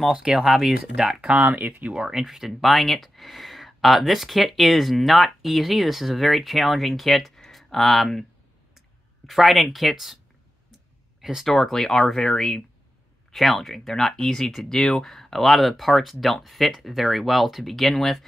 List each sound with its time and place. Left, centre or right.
0.1 s speech: centre
2.2 s speech: centre
11.1 s a sound: centre
11.4 s speech: centre